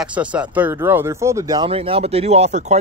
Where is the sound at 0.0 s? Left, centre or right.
Centre.